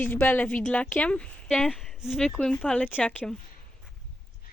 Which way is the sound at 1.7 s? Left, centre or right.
Centre.